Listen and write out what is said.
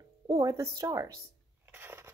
or the stars.